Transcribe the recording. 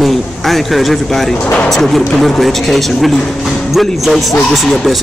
I encourage everybody to go get a political education. Really, really vote for what's in your best.